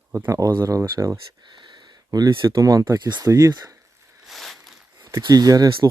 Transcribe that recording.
Одне озеро лишилось. В лісі туман так і стоїть. Такі яри.